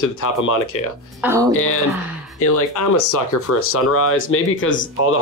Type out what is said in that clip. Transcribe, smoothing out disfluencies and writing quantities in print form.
To the top of Mauna Kea. Oh, yeah. And like, I'm a sucker for a sunrise, maybe because all the